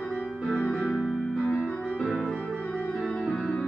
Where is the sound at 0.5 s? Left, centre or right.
Left.